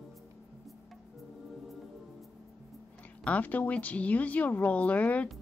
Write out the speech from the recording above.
After which, use your roller.